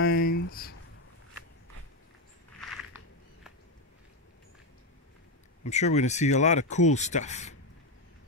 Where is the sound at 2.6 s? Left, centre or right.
Centre.